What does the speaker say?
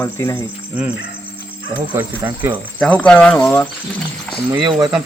મળતી નહીં. તો શું કરશું તાન કયો? તો શું કરવાનું હવે? હું એવું હોય તો.